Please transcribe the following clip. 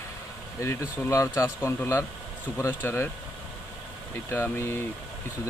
এটি একটি solar charge controller সুপারস্টারের। এটা আমি কিছুদিন।